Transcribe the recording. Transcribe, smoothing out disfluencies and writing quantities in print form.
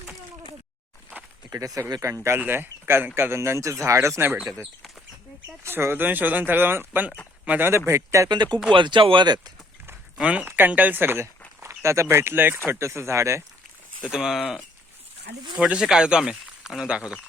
इकडे सगळे कंटाळले आहे, कारण करंदांचे झाडच नाही भेटत आहेत. शोधून शोधून सगळं, पण मध्ये मध्ये भेटतात, पण ते खूप वरच्या वर आहेत, म्हणून कंटाळले सगळे. तर आता भेटलं एक छोटंसं झाड आहे, तर तुम्हाला थोडेसे काढतो आम्ही आणि दाखवतो.